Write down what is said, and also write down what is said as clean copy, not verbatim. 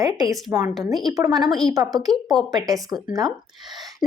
Taste బాగుంటుంది. ఇప్పుడు మనము ఈ పప్పుకి పోపు పెట్టేసుకుందాం.